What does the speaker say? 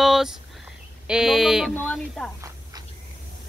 No, Anita.